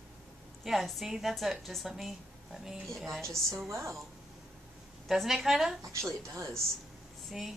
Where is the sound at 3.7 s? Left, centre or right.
Right.